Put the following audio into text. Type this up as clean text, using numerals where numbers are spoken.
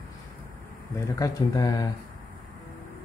Đấy là cách chúng ta.